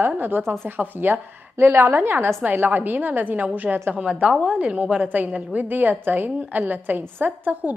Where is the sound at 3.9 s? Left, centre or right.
Centre.